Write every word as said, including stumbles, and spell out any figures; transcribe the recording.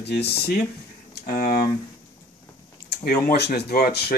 D S C. Ее мощность двадцать шесть.